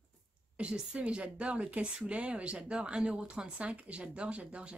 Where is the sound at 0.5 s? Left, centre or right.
Right.